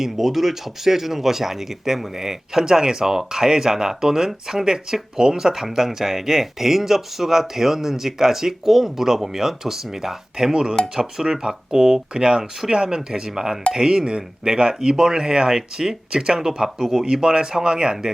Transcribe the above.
모두를 접수해 주는 것이 아니기 때문에 현장에서 가해자나 또는 상대 측 보험사 담당자에게 대인 접수가 되었는지까지 꼭 물어보면 좋습니다. 대물은 접수를 받고 그냥 수리하면 되지만 대인은 내가 입원을 해야 할지 직장도 바쁘고 입원할 상황이 안